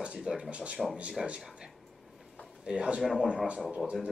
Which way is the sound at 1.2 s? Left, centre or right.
Centre.